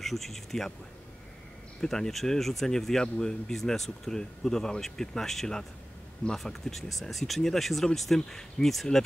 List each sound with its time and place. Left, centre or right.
0.0 s speech: centre
1.8 s speech: centre